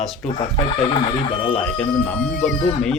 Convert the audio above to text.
ಅಷ್ಟು ಪರ್ಫೆಕ್ಟಾಗಿ ಮರಿ ಬರಲ್ಲ. ಯಾಕೆಂದರೆ ನಮ್ಮ ಬಂದು ಮೇಯ್ನ್.